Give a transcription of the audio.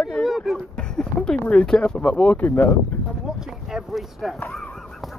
I'm being really careful about walking now. I'm watching every step.